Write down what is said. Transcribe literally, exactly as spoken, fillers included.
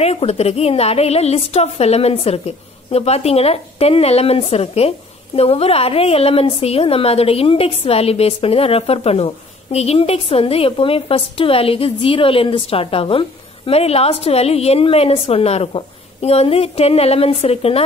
Array கொடுத்துருக்கு. இந்த அரேல list of elements இருக்கு. இங்க பாத்தீங்கன்னா டென் எலமெண்ட்ஸ் இருக்கு. இந்த ஒவ்வொரு அரே எலமெண்ட்ஸையும் நம்ம அதோட index value base பண்ணி தான் ரெஃபர் பண்ணுவோம். இங்க இண்டெக்ஸ் வந்து எப்பவுமே ஃபர்ஸ்ட் வேல்யூக்கு ஜீரோல இருந்து ஸ்டார்ட் ஆகும். அது மாதிரி லாஸ்ட் வேல்யூ என் மைனஸ் ஒன்னா இருக்கும். இங்க வந்து டென் எலமெண்ட்ஸ் இருக்குன்னா.